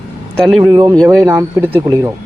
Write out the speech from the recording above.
தள்ளிவிடுகிறோம், எவரை நாம் பிடித்துக் கொள்கிறோம்.